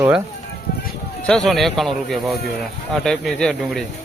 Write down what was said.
હવે 691 રૂપિયા ભાવ થયો છે. આ ટાઈપની છે ડુંગળી.